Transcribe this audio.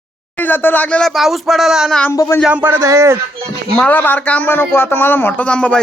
आता लागलेला आहे पाऊस पडायला आणि आंबा पण जाम पडत आहेत. मला बारका आंबा नको, आता मला मोठाच आंबा पाहिजे.